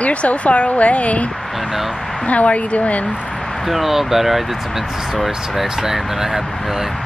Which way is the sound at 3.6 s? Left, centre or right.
Centre.